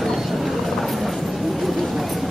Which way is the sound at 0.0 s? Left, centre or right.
Centre.